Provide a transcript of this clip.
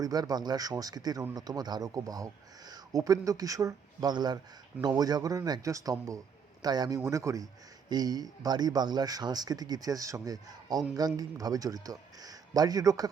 পরিবার বাংলার সংস্কৃতির অন্যতম ধারক ও বাহক। উপেন্দ্রকিশোর বাংলার নবজাগরণের একজন স্তম্ভ। তাই আমি মনে করি এই বাড়ি বাংলার সাংস্কৃতিক ইতিহাসের সঙ্গে অঙ্গাঙ্গিকভাবে জড়িত। বাড়িটি রক্ষা।